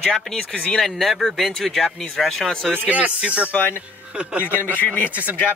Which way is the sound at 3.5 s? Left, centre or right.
Left.